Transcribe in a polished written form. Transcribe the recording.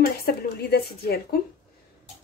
على حسب الوليدات ديالكم.